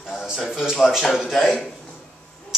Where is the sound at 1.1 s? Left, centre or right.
Centre.